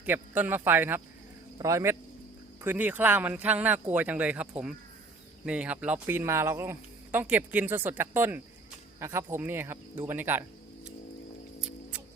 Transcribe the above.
เก็บต้นมะไฟนะครับ100 เมตร พื้นที่ข้างล่างมันช่างน่ากลัวจังเลยครับ ผม นี่ครับ เราปีนมาเราก็ต้องเก็บกินสดๆจากต้น นะครับ ผมนี่ครับดูบรรยากาศ